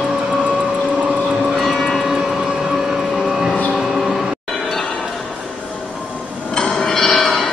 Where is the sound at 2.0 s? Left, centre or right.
Centre.